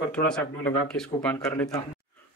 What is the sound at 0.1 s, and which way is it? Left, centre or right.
Speech, centre.